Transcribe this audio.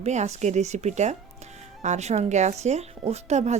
আজকের রেসিপিটা। আর সঙ্গে আছে উস্তা ভাজা।